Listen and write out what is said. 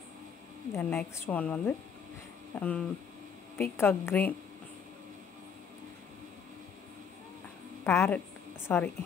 Then next one வந்து peacock green, parrot, sorry.